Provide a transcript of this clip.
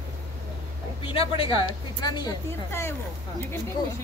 पीना पड़ेगा, फेंकना नहीं है। तीर्थ है वो।